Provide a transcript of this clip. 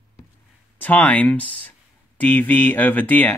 times dv over dx.